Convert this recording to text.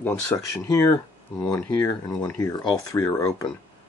One section here, one here, and one here. All three are open.